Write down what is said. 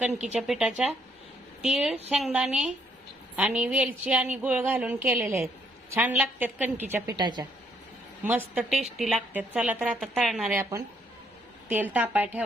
कणकीच्या पिठाच्या तीळ, शेंगदाणे आणि वेलची आणि गुळ घालून केलेले आहेत. छान लागतात कणकीच्या पिठाच्या, मस्त टेस्टी लागतात. चला तर आता तळणार आहे आपण. तेल तापाय ठेव.